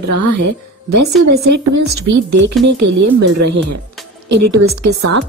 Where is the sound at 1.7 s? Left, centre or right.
Right.